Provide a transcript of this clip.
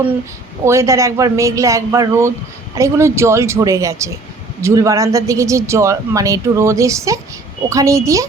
Weather একবার মেঘলা একবার রোদ, আর এগুলো জল ঝরে গেছে। ঝুল বারান্দার দিকে যে জল মানে একটু রোদ এসছে ওখানেই দিয়ে।